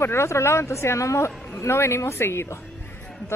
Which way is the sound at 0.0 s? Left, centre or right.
Left.